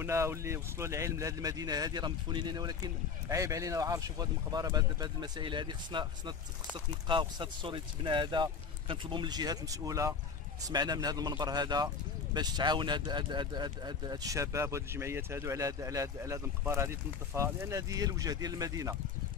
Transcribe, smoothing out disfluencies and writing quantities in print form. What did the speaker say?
واللي وصلوا العلم لهذه المدينة هذه راه مدفونين هنا، ولكن عيب علينا وعارف. شوفوا هذه المقبرة بهذه المسائل هذه، خصنا تنقى وخصنا السور يتبنى. هذا كنطلبوا من الجهات المسؤولة تسمعنا من هذا المنبر هذا باش تعاون هاد الشباب وهاد الجمعيات هادو على هاد المقبرة هذه تنظفها، لأن هذه هي الوجه ديال المدينة.